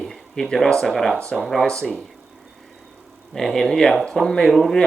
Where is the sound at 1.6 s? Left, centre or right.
Centre.